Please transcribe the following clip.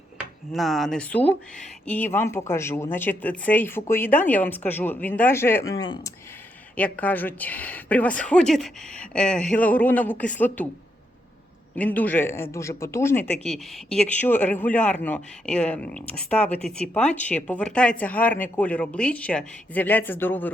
Нанесу і вам покажу. Значить, цей фукоїдан, я вам скажу, він даже, як кажуть, превосходить гіалуронову кислоту. Він дуже, дуже потужний такий. І якщо регулярно ставити ці патчі, повертається гарний колір обличчя, з'являється здоровий.